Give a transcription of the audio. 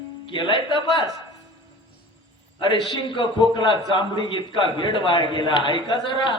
केलाय तपास? अरे शिंक खोकला चांबडी इतका वेळ वाया गेला. ऐका जरा.